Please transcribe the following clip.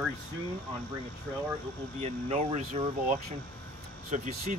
Very soon on Bring a Trailer. It will be a no reserve auction. So if you see